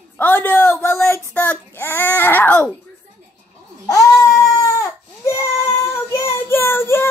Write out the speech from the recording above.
Oh no, my leg's stuck. Ow! Ah! No! Go, go, go!